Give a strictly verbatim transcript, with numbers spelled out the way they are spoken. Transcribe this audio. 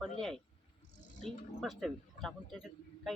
पडली आहे ती पस्तावी. आता आपण त्याच्यात काही.